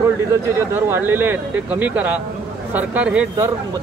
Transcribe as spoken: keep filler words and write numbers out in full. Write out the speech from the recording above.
Petrol डिझेलचे जे दर वाढलेले आहेत ते कमी करा. सरकार हे दर.